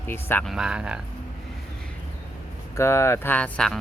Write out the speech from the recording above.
ที่สั่งมาครับ ก็ถ้าสั่ง